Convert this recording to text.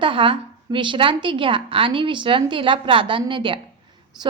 विश्रांती घ्या आणि विश्रांतीला प्राधान्य द्या.